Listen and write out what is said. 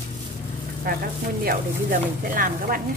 Và các nguyên liệu thì bây giờ mình sẽ làm các bạn nhé.